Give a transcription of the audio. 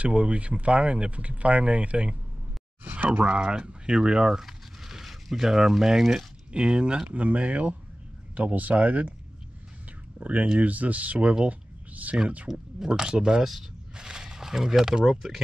See what we can find, if we can find anything. All right, here we are. We got our magnet in the mail, double-sided. We're gonna use this swivel, seeing it works the best. And we got the rope that came.